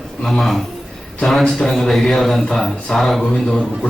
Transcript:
ನಮ್ಮ ಚಲನಚಿತ್ರರಂಗದ ಹಿರಿಯರಾದಂಥ ಸಾರಾ ಗೋವಿಂದ್ ಅವ್ರಿಗೂ ಕೂಡ.